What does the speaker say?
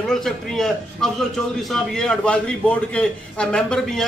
General secretary हैं। अफजल चौधरी साहब ये एडवाइजरी बोर्ड के मेंबर भी हैं।